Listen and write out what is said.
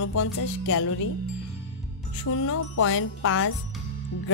49 calorie, 0.5।